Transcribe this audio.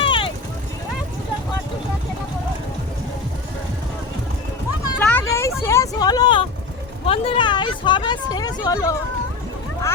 যাক, এই শেষ হলো বন্ধুরা, এই সবে শেষ হলো।